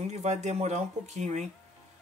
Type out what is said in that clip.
Vai demorar um pouquinho, hein?